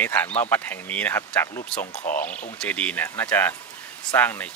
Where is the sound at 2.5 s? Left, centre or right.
Centre.